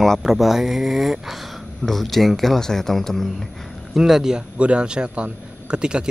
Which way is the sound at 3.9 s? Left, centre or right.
Centre.